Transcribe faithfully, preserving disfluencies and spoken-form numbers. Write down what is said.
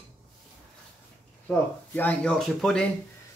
So, giant Yorkshire pudding.